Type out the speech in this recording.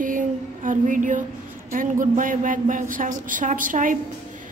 Our video and goodbye, back, subscribe.